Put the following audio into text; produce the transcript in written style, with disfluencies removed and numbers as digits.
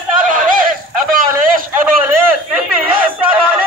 Abolish, abolish, CPS abolish.